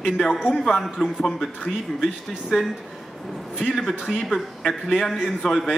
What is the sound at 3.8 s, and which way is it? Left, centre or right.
A man's voice, centre.